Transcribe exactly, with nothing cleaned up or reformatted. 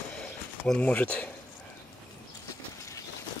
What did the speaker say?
Он может.